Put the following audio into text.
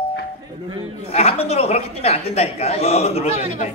아, 한 번 누르고 그렇게 뛰면 안 된다니까. 여러 번 눌러줘야 된다니까.